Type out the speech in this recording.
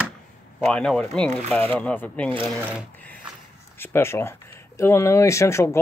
Well, I know what it means, but I don't know if it means anything special. Illinois Central.